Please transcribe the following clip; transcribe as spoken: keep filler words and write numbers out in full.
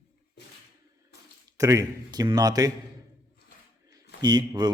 Три кімнати і великий.